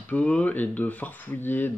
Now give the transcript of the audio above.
Peu et de farfouiller.